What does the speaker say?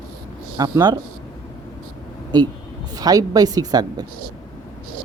আপনার এই 5/6 আঁকবে।